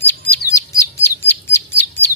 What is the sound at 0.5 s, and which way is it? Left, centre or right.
Chirp, centre.